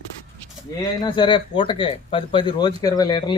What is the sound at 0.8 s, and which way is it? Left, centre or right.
Speech, centre.